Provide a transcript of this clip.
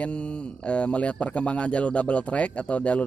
Melihat perkembangan jalur double track atau jalur